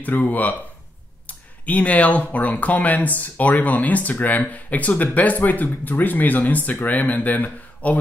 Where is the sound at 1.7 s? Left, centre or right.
Left.